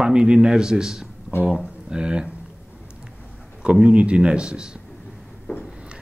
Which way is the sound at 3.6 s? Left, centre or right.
Right.